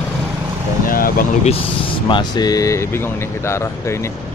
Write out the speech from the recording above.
Kayaknya Bang Lubis masih bingung nih, kita arah ke ini.